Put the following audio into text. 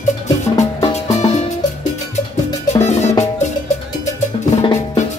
(no speech)